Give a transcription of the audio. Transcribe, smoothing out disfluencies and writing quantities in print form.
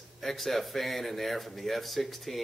XF fan in there from the F-16.